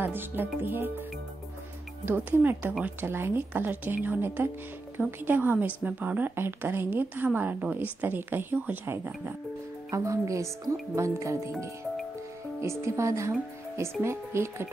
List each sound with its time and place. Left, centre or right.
0.0 s speech: right
2.0 s speech: right
9.8 s speech: right
12.5 s speech: right